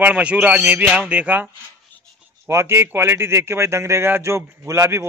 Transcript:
मशहूर, आज मैं भी आया हूँ, देखा वाकई क्वालिटी देख के भाई दंग रहेगा। जो गुलाबी।